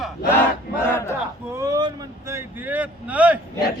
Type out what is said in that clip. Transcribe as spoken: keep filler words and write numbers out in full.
लाख मराठा. कोण म्हणतंय देत नाही?